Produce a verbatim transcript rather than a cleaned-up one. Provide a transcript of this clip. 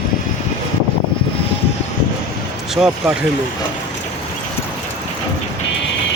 সব কাঠের নৌকা।